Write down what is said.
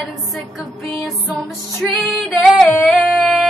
Getting sick of being so mistreated.